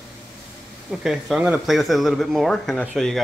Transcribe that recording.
Okay, so I'm going to play with it a little bit more and I'll show you guys.